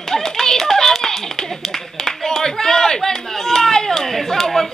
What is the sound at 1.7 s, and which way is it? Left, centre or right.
Clapping, centre.